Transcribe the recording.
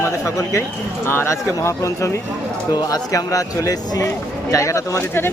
তোমাদের সকলকে। আর আজকে মহাপঞ্চমী, তো আজকে আমরা চলে এসেছি। জায়গাটা তোমাদের।